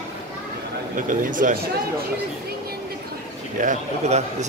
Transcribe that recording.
Look at the inside. Yeah, look at that. This